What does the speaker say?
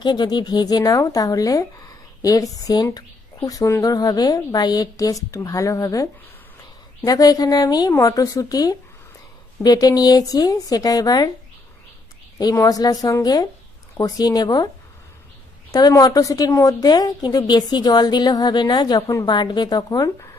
যদি ভেজে নাও তাহলে এর সেন্ট খুব সুন্দর হবে বা এর টেস্ট ভালো হবে। দেখো, এখানে আমি মটরশুঁটি বেটে নিয়েছি, সেটা এবার এই মশলার সঙ্গে কষিয়ে নেব। তবে মটরশুঁটির মধ্যে কিন্তু বেশি জল দিলে হবে না, যখন বাটবে তখন।